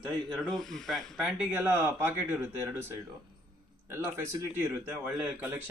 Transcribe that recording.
ಎರಡು ಪ್ಯಾಂಟಿಗೆಲ್ಲ ಪಾಕೆಟ್ ಇರುತ್ತೆ, ಎರಡು ಸೈಡು ಎಲ್ಲ ಫೆಸಿಲಿಟಿ ಇರುತ್ತೆ, ಒಳ್ಳೆ ಕಲೆಕ್ಷನ್.